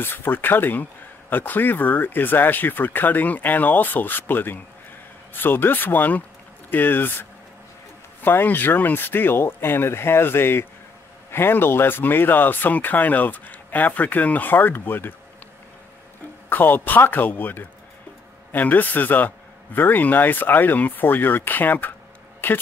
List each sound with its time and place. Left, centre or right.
0.0 s speech: left
16.4 s speech: left